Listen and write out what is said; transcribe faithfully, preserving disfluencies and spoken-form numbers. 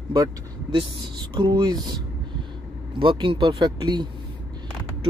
But this screw is working perfectly.